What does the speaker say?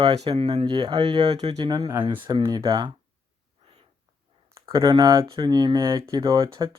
하셨는지 알려주지는 않습니다. 그러나 주님의 기도 첫